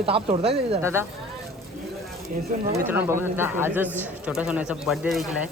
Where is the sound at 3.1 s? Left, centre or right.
Centre.